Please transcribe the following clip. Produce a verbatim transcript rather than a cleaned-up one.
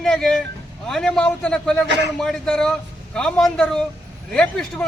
ಆನೆ ಆನೆ ಮಾವುತನ ಕೊಲೆಗಳನ್ನು ಮಾಡಿದ್ದಾರೋ ಕಾಮಾಂಧರು, ರೇಪಿಸ್ಟ್ಗಳು.